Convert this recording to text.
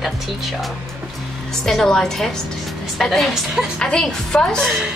A teacher. Standardized test. I think first.